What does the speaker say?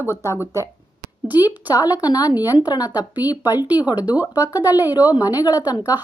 ಗೊತ್ತಾಗುತ್ತೆ. ಜೀಪ್ ಚಾಲಕನ ನಿಯಂತ್ರಣ ತಪ್ಪಿ ಪಲ್ಟಿ ಹೊಡೆದು ಪಕ್ಕದಲ್ಲೇ ಇರೋ ಮನೆಗಳ ತನಕ.